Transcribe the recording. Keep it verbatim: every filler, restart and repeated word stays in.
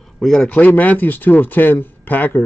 We got a Clay Matthews, two of ten, Packers.